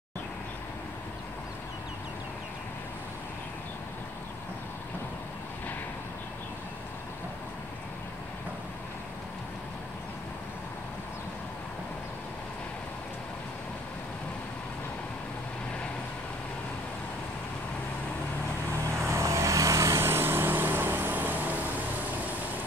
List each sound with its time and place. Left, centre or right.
18.9 s vehicle: right